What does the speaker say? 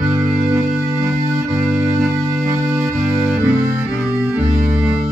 (no speech)